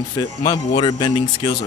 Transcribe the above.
My water bending skills are